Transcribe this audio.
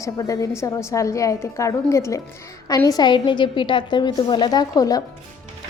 अशा पद्धतीने सर्व साल जे आहे ते काढून घेतले आणि साईडने जे पीठ आता मी तुम्हाला दाखवलं.